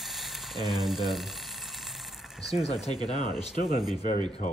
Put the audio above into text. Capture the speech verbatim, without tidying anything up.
And um, as soon as I take it out, it's still gonna be very cold.